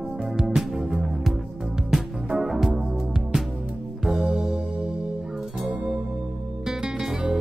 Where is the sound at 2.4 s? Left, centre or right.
Centre.